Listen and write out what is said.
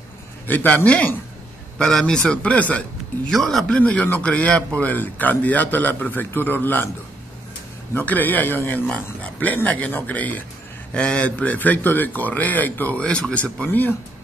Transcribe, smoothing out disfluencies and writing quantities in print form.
Y también, para mi sorpresa, yo la plena yo no creía por el candidato a la prefectura Orlando. No creía yo en el man, la plena que no creía. El prefecto de Correa y todo eso que se ponía.